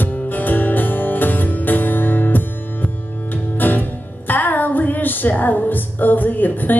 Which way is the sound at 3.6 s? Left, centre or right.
Left.